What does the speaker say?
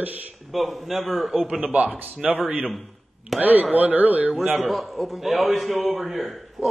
But never open the box. Never eat them. I ate one earlier. Where's the open box? They always go over here.